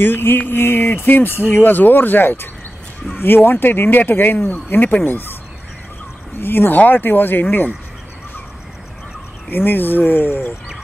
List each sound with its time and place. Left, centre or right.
0.0 s speech: left
6.4 s speech: left
9.5 s speech: left